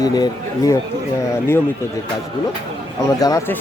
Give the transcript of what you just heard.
দিনের নিয়মিত যে কাজগুলো আমরা জানার চেষ্টা।